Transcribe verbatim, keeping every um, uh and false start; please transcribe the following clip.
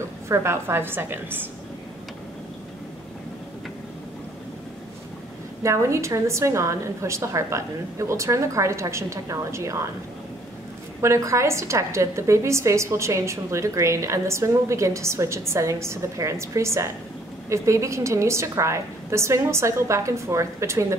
For about five seconds. Now when you turn the swing on and push the heart button, it will turn the cry detection technology on. When a cry is detected, the baby's face will change from blue to green and the swing will begin to switch its settings to the parent's preset. If baby continues to cry, the swing will cycle back and forth between the